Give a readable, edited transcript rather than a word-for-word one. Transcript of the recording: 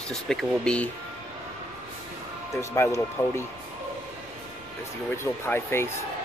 Despicable Me. There's My Little Pony. There's the original Pieface.